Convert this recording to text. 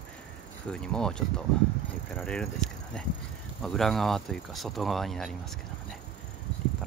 風にもちょっと見受けられるんですけどね、裏側というか外側になりますけどもね、立派。